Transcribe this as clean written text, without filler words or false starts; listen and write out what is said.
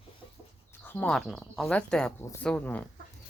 Хмарно, але тепло все одно.